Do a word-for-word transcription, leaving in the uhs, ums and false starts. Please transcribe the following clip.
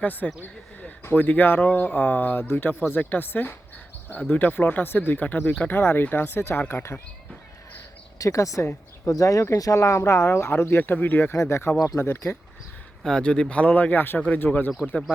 আছে, ওইদিকে আরও দুইটা প্রজেক্ট আছে, দুইটা প্লট আছে, দুই কাঠা দুই কাঠার, আর এটা আছে চার কাঠার, ঠিক আছে। তো যাই হোক, ইনশাল্লাহ আমরা আরও আরও দুই একটা ভিডিও এখানে দেখাবো আপনাদেরকে। যদি ভালো লাগে আশা করি যোগাযোগ করতে পারেন।